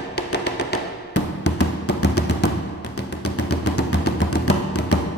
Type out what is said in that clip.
(no speech)